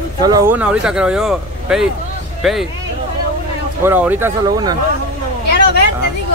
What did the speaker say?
Solo una ahorita creo yo. Pey, pey. Por ahorita solo una. Quiero ver, te digo.